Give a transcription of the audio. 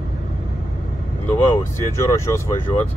Nu va, sėdžiu, ruošiuos važiuot.